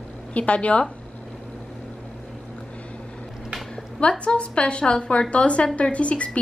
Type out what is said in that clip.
Kita nyo? What's so special for Tolsen 36